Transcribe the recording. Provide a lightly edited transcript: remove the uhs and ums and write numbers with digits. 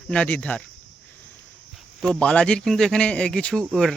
নদীর ধার। তো বালাজির কিন্তু এখানে কিছু